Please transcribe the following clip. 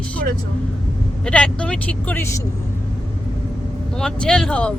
করেছো। এটা একদমই ঠিক করিসনি, তোমার জেল হওয়া।